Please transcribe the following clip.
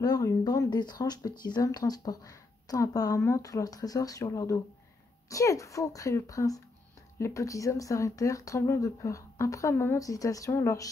Une bande d'étranges petits hommes transportant apparemment tous leurs trésors sur leur dos. Qui êtes-vous ? Crie le prince. Les petits hommes s'arrêtèrent, tremblant de peur. Après un moment d'hésitation, leur